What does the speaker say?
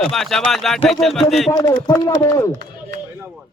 शाबाश शाबाश, bat. Second semifinal, पहिला बॉल.